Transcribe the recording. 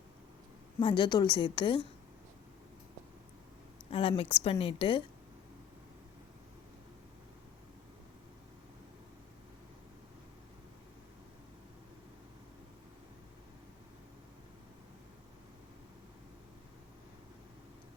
மஞ்சத்தூள் சேர்த்து நல்லா மிக்ஸ் பண்ணிவிட்டு.